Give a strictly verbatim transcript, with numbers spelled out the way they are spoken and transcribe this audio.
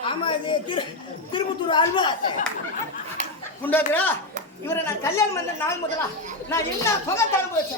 ஆமா, இது திரு திருப்பத்தூர் அல்வா. குண்டோதரா, இவரை நான் கல்யாணம் பண்ண நாள் முதலா நான் என்ன சுகத்தை அனுபவிச்சேன்.